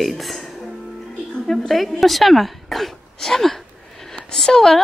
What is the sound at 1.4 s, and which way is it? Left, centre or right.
Speech, centre.